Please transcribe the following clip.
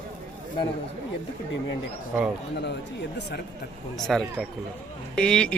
దానికోసం ఎద్దుకు డిమాండ్ ఎక్కువ. అందులో వచ్చి ఎద్దు సరుకు తక్కువ. సరుకు తక్కువ. ఈ.